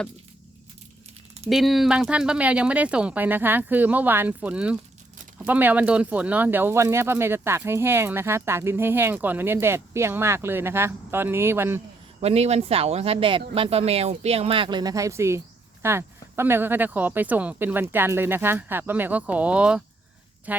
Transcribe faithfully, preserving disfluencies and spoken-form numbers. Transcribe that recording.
ดินบางท่านป้าแมวยังไม่ได้ส่งไปนะคะ คือเมื่อวานฝน ป้าแมวมันโดนฝนเนาะเดี๋ยววันนี้ป้าแมวจะตากให้แห้งนะคะ ตากดินให้แห้งก่อนวันนี้แดดเปรี้ยงมากเลยนะคะ ตอนนี้วันวันนี้วันเสาร์นะคะ แดดบ้านป้าแมวเปรี้ยงมากเลยนะคะ FC ค่ะป้าแมวก็จะขอไปส่งเป็นวันจันทร์เลยนะคะค่ะป้าแมวก็ขอ